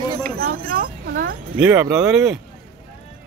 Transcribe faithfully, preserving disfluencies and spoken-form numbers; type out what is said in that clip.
మీవే బ్రదర్ ఇవి?